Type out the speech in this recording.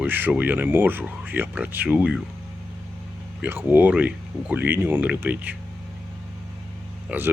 Ой, що ви, я не можу, я працюю. Я хворий, у коліні он рипить. А